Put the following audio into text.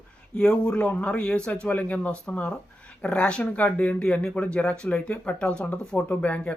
ఏ ఊర్లో ఉన్నారు, ఏ సచివాలయం కింద వస్తున్నారు, రేషన్ కార్డు ఏంటి అన్నీ కూడా జిరాక్స్లు అయితే పెట్టాల్సి ఉంటుంది. Photo, bank.